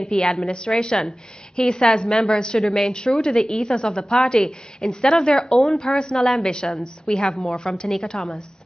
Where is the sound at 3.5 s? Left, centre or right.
Left.